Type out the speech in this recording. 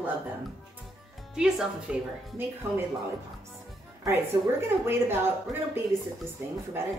Love them. Do yourself a favor, make homemade lollipops. All right, so we're gonna wait about, we're gonna babysit this thing for about an